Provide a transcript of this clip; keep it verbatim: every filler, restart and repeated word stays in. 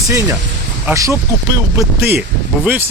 Сеня, а що б купив би ти? Бо ви всі.